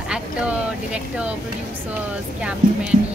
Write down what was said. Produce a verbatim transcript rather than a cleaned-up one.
Actor, director, producers, cameraman.